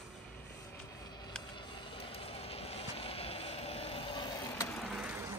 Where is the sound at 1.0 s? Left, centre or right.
Centre.